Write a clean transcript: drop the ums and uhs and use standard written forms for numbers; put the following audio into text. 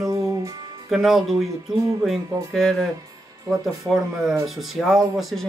No canal do YouTube, em qualquer plataforma social, vocês